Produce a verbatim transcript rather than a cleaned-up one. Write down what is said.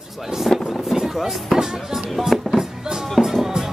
So I just sit with the feet crossed.